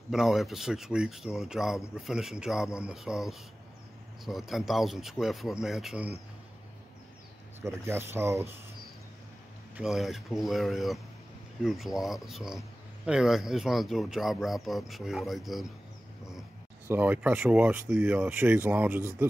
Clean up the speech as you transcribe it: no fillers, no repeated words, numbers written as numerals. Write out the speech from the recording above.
Been out here for 6 weeks doing a job, refinishing job on this house. It's a 10,000 square foot mansion. It's got a guest house, really nice pool area, huge lot. So anyway, I just wanted to do a job wrap up, show you what I did. So I pressure washed the chaise lounges.